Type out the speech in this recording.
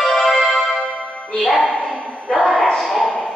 2番線ドアが閉まります。